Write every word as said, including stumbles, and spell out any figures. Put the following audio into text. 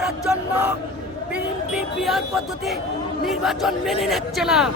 জন্য BNP PR পদ্ধতি নির্বাচন মেনে নিচ্ছে না।